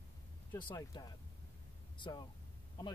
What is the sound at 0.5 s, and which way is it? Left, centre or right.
Speech, centre.